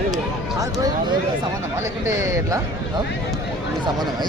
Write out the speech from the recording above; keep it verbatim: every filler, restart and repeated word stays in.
సంబంధమా లేకుంటే ఎట్లా? మీ సంబంధమా?